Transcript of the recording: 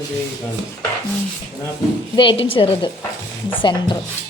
ഇത് ഏറ്റവും ചെറുത്, സെൻറ്റർ.